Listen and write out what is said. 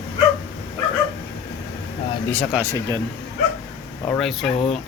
Di siya kasya dyan. Alright, so.